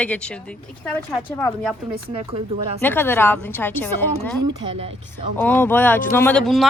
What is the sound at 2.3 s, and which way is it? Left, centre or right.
Speech, centre.